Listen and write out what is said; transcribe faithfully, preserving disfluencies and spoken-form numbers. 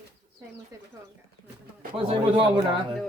ໃສ່ມືໃສ່ບົວທອງກະ คนใส่บัวทองพุ่นนะ